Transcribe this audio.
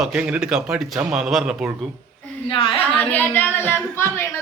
ഒക്കെ എങ്ങനെ എടുക്കാൻ പഠിച്ചമ്മാന്ന് പറഞ്ഞപ്പോഴേക്കും. ആദ്യമായിട്ടാണല്ലോ പറയണത്.